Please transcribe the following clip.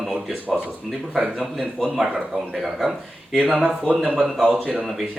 Note చేసుకోవాల్సి వస్తుంది. ఇప్పుడు ఫర్ ఎగ్జాంపుల్ నేను ఫోన్ మాట్లాడుతూ ఉంటే కనుక ఏదైనా ఫోన్ నెంబర్ని కావచ్చు, ఏదైనా విషయం.